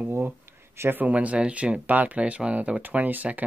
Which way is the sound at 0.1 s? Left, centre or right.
Right.